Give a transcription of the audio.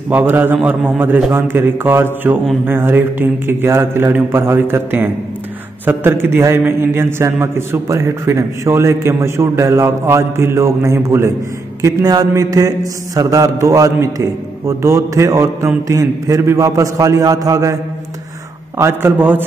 बाबर आजम और मोहम्मद रिजवान के रिकॉर्ड जो उन्हें हरीफ टीम के 11 खिलाड़ियों पर हावी करते हैं। 70 की दिहाई में इंडियन सिनेमा की सुपरहिट फिल्म शोले के मशहूर डायलॉग आज भी लोग नहीं भूले। कितने आदमी थे सरदार? दो आदमी थे। वो दो थे और तुम तीन, फिर भी वापस खाली हाथ आ गए। आजकल बहुत।